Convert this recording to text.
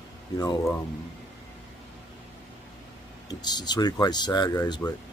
You know, it's really quite sad, guys, but.